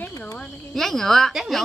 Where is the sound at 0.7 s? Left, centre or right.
Centre.